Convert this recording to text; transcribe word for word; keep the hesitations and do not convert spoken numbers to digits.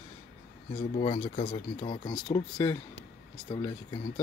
Не забываем заказывать металлоконструкции. Оставляйте комментарии.